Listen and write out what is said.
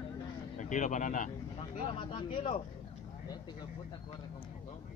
Tranquilo, banana. Tranquilo, más tranquilo. Este hijo de puta corre como zombie.